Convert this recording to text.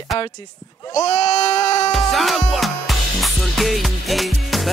Artist. Oh! Sol kenti.